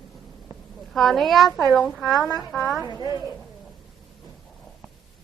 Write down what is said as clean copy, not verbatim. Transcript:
ขออนุญาตใส่รองเท้านะคะ